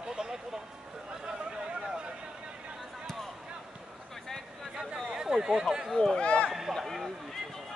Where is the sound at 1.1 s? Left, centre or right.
Right.